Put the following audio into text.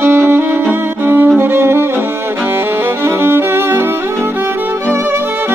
(no speech)